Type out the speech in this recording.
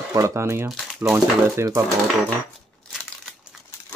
पड़ता नहीं है। लॉन्चर वैसे मेरे पास बहुत होगा।